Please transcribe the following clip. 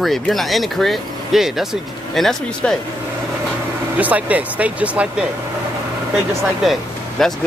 Crib. You're not in the crib. Yeah, that's it. And that's where you stay. Just like that. Stay just like that. Stay just like that. That's good.